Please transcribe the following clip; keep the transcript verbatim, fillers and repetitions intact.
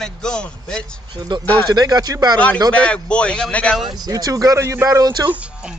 Goons, bitch. So, don't you? They got you battling, don't they? Body bag boys, nigga. You too gutter, you battling too? I'm